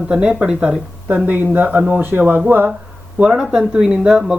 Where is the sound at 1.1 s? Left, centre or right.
Right.